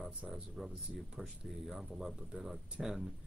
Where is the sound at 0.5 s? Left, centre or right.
Centre.